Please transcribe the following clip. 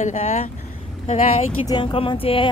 La, like, kite yon kòmantè.